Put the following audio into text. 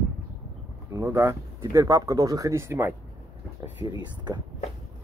Ну да. Теперь папка должен ходить снимать. Аферистка.